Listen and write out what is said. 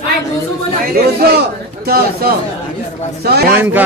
200 100 100 100।